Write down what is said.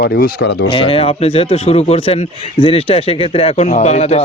Use করা দরকার। হ্যাঁ, আপনি যেহেতু শুরু করছেন জিনিসটা, সেক্ষেত্রে এখন বাংলাদেশ।